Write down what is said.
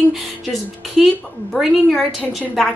Just keep bringing your attention back.